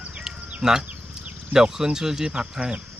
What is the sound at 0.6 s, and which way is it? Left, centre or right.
Speech, centre.